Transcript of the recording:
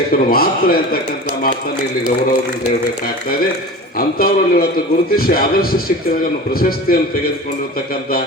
ಮಾತ್ರ ಎಂತಕ್ಕಂಥ ಮಾತನ್ನು ಇಲ್ಲಿ ಗೌರವದಿಂದ ಹೇಳಬೇಕಾಗ್ತಾ ಇದೆ. ಅಂಥವರನ್ನು ಇವತ್ತು ಗುರುತಿಸಿ ಆದರ್ಶ ಶಿಕ್ಷಕರನ್ನು ಪ್ರಶಸ್ತಿಯನ್ನು ತೆಗೆದುಕೊಂಡಿರ್ತಕ್ಕಂಥ.